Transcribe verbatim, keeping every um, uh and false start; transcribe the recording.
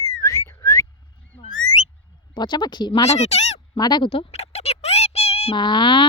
পচা পাখি। মা ডাকো তো, মা ডাকো তো, মা।